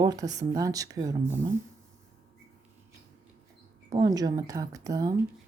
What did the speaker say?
Ortasından çıkıyorum bunun. Boncuğumu taktım.